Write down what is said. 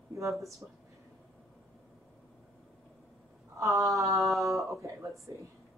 You love this one. Okay, let's see.